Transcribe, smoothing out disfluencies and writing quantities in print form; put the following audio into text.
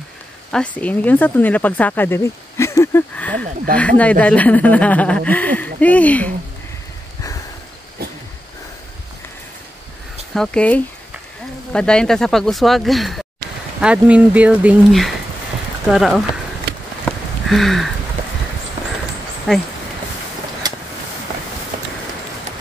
As in, yung sa to nila pagsaka diri. Naidala na na. Okay. Padayon ta sa pag-uswag. Admin building. Tara oh. Ay.